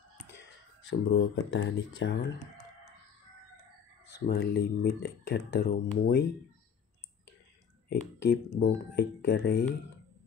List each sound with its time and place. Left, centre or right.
0.4 s speech: left
4.3 s speech: left
7.9 s speech: left